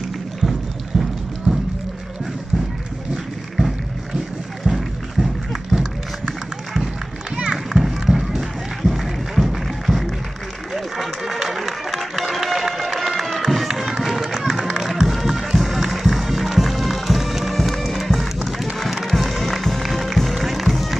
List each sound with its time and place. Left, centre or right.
0.4 s a sound: centre
1.5 s run: centre
4.6 s music: centre
7.5 s children playing: centre
8.2 s music: centre
10.7 s run: centre
13.4 s music: centre